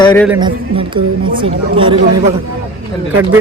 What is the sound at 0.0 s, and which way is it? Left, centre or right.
Speech, centre.